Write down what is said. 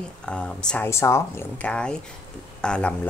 sai sót, những cái lầm.